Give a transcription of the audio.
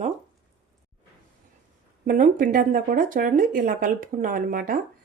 మనం పిండి అంతా కూడా చూడండి ఇలా కలుపుకున్నాం అనమాట.